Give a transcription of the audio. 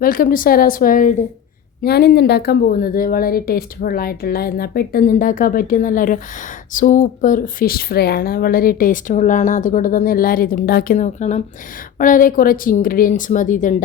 Welcome to Sara's world. ഞാനിന്ന് ഉണ്ടാക്കാൻ പോകുന്നത് വളരെ ടേസ്റ്റ്ഫുള്ളായിട്ടുള്ള എന്നാൽ പെട്ടെന്ന് ഉണ്ടാക്കാൻ പറ്റിയ നല്ലൊരു super fish fry ആണ്. വളരെ ടേസ്റ്റ്ഫുള്ളാണ്. അതുകൊണ്ട് തന്നെ എല്ലാവരും ഇതുണ്ടാക്കി നോക്കണം. വളരെ കുറച്ച് ഇൻഗ്രീഡിയൻസ് മതി.